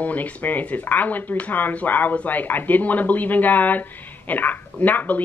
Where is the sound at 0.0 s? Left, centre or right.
Centre.